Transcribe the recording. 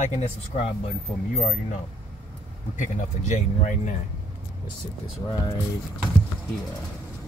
Like and that subscribe button for me. You already know. We're picking up for Jaden right now. Let's sit this right here.